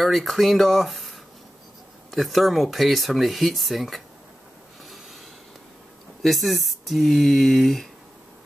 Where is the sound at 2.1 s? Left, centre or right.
Centre.